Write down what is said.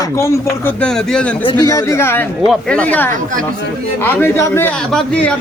কম বরকত দেয় না, দিয়ে দেন। এদিকে এদিকে আহেন, এদিকে আহেন। আপনি বাবজি।